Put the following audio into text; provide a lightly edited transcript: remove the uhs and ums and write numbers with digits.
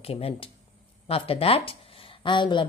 Document. After that, angular.